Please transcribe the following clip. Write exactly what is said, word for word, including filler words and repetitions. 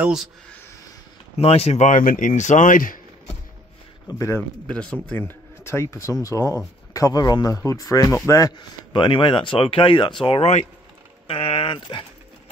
Nice environment inside. A bit of bit of something, tape of some sort, or cover on the hood frame up there. But anyway, that's okay, that's all right. And